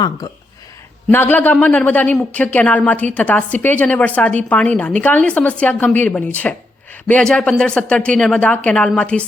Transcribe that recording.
માંગ. નાગલા ગામમાં નર્મદાની મુખ્ય કેનાલમાંથી થતા સીપેજ અને વરસાદી પાણીના નિકાલની સમસ્યા ગંભીર બની છે. 2015-17થી નર્મદા કેનાલમાંથી.